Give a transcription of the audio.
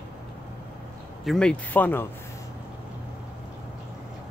You're made fun of.